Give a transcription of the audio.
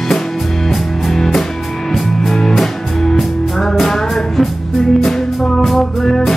I like gypsy moths and